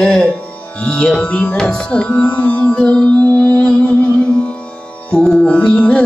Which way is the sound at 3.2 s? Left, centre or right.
Left.